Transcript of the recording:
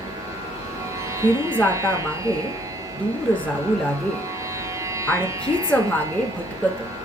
फिरू जाता मागे दूर जाऊ लागे, आणखीच भागे भटकत.